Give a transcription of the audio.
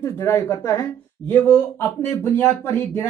Derive करता है, ये वो अपने बुनियाद पर ही।